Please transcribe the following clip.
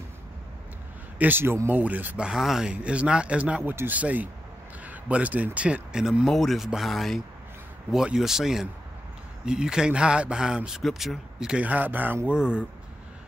It's your motive behind. It's not what you say, but it's the intent and the motive behind what you're saying. You can't hide behind scripture. You can't hide behind word.